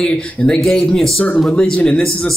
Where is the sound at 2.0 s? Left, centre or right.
Centre.